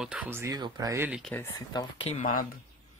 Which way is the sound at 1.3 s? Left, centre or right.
Centre.